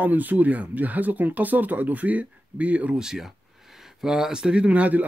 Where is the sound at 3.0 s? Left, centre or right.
Centre.